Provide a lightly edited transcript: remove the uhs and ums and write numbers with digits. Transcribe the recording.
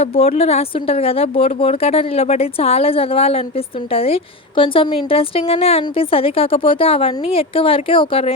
బోర్డులు రాస్తుంటారు కదా, బోర్డు కాడ నిలబడి చాలా చదవాలనిపిస్తుంటుంది. కొంచెం ఇంట్రెస్టింగ్గానే అనిపిస్తుంది. కాకపోతే అవన్నీ ఎక్కే వరకే ఒక.